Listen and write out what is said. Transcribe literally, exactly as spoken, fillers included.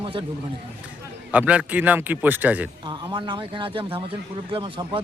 মশাই ঢুকবেন এখানে। আপনার কি নাম, কি পোস্টে আছেন? আ- আমার নাম এখানে আছে, আমি ধামাচান পূর্ব ক্লাবের সম্পাদক।